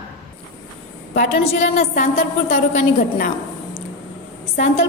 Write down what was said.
પાટણ જિલ્લાના સાંતલપુર તાલુકાની ઘટના.